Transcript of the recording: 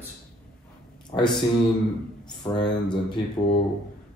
I seen friends and people.